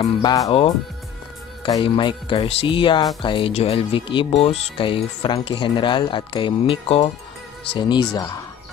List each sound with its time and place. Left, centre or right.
0.0 s speech: centre